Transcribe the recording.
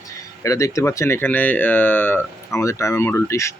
এটা দেখতে পাচ্ছেন এখানে আমাদের টাইমার মডেলটি।